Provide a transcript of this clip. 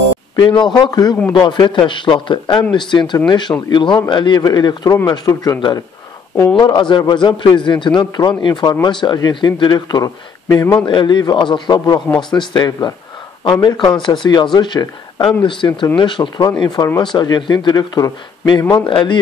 Beynəlxalq Hüquq Müdafiə Təşkilatı Amnesty International İlham Əliyevə elektron məktub göndərib. Onlar Azərbaycan prezidentindən Turan İnformasiya Agentliyinin direktoru Mehman Əliyevi azadlığa buraxılmasını istəyiblər. Amerikanın Səsi Yazır ki, Amnesty International Turan İnformasiya Agentliyinin direktoru Mehman Əliyev.